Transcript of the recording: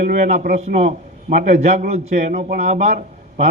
રેલવેના પ્રશ્નો માટે જાગૃત છે, એનો પણ આભાર.